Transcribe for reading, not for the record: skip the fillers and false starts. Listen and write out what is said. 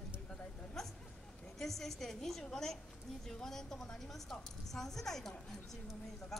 いただいております。結成して25年、25年ともなりますと、3世代のチームメイトが。